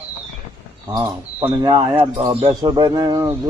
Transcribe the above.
હા, પણ ત્યાં અહીંયા બેસરભાઈને.